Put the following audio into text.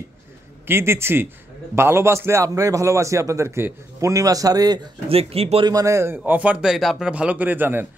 কি দিচ্ছি, ভালোবাসলে আমরাই ভালোবাসি আপনাদেরকে। পূর্ণিমা শাড়ি যে কি পরিমাণে অফার দেয় এটা আপনারা ভালো করে জানেন।